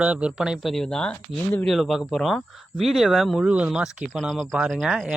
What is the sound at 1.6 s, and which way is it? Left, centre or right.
Speech, centre.